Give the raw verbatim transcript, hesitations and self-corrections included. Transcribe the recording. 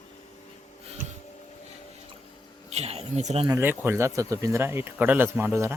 चालेल मित्रांनो, लय खोल जातो तो पिंजरा, इट कडलच मांडू जरा.